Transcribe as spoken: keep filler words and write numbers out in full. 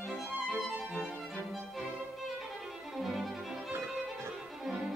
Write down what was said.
(no speech)